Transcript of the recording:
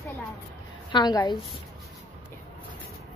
हाँ गाइस।